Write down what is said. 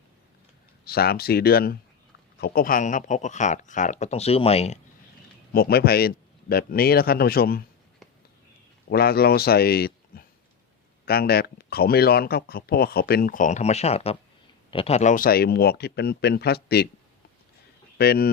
3-4 เดือน เขาก็พังครับเขาก็ขาดก็ต้องซื้อใหม่ หมวกไม้ไผ่แบบนี้นะครับท่านผู้ชม เวลาเราใส่ กลางแดดเขาไม่ร้อนครับเพราะว่าเขาเป็นของธรรมชาติครับ แต่ถ้าเราใส่หมวกที่เป็นพลาสติก เป็น